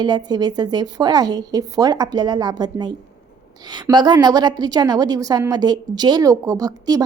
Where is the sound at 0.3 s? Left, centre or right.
Centre.